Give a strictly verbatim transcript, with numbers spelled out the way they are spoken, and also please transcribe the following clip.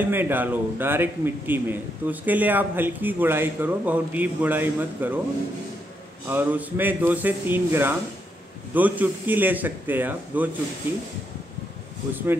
में डालो, डायरेक्ट मिट्टी में। तो उसके लिए आप हल्की गुड़ाई करो, बहुत डीप गुड़ाई मत करो। और उसमें दो से तीन ग्राम, दो चुटकी ले सकते हैं आप, दो चुटकी उसमें।